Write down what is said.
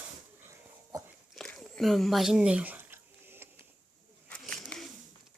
맛있네요.